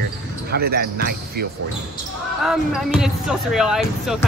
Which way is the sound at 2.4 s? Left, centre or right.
Centre.